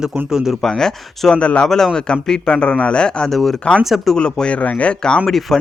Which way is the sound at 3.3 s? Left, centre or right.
Centre.